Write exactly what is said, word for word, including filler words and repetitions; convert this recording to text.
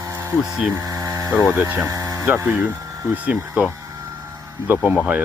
Усім родичам. Дякую усім, хто допомагає.